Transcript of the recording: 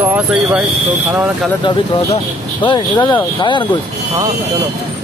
तो हाँ सही भाई, तो खाना वाना खा लेते अभी थोड़ा सा। भाई इधर खाएगा ना कुछ? हाँ चलो।